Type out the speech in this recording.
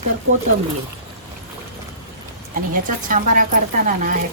तर कोथिंबीर. आणि ह्याच्यात सांबारा करताना ना.